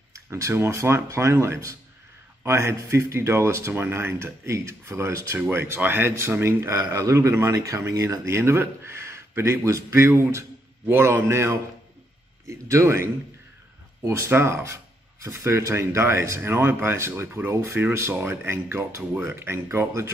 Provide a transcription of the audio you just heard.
until my plane leaves. I had $50 to my name to eat for those 2 weeks. I had a little bit of money coming in at the end of it, but it was build what I'm now doing or starve for 13 days. And I basically put all fear aside and got to work and got the